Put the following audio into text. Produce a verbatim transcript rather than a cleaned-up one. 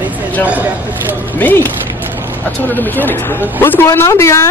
Jumper. Me? I told her the mechanics, brother. What's going on, Dion?